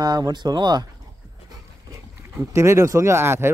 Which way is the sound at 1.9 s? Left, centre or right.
Right.